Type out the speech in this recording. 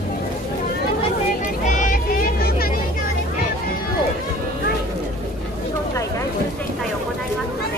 今回大抽選会を行いますので。